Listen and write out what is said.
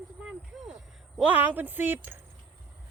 ประมาณคือ ว่าหางเป็น10